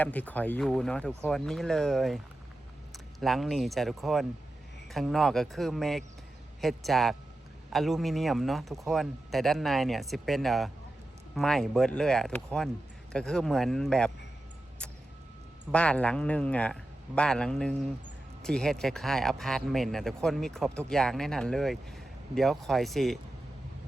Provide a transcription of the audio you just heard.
มที่ข่อยอยู่เนาะทุกคนนี่เลย หลังนี้จ้ะทุกคน ข้างนอกก็คือ make เฮ็ดจากอลูมิเนียมเนาะทุกคน แต่ด้านในเนี่ยสิเป็นไม้เบิดเลยอะทุกคน ก็คือเหมือนแบบบ้านหลังหนึ่งอะบ้านหลังหนึ่งที่เฮ็ดคล้ายๆอพาร์ตเมนต์อะทุกคนมีครบทุกอย่างในนั้นเลย เดี๋ยวข่อยสิ